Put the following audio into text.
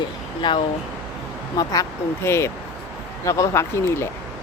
เรา มาพักกรุงเทพ เราก็มาพักที่นี่แหละ